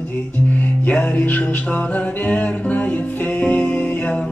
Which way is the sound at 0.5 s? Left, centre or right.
Left.